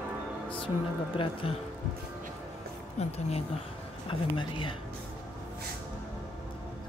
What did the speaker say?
Słynnego brata Antoniego Ave Maria.